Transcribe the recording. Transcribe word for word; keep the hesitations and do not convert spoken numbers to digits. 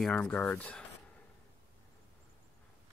Arm guards.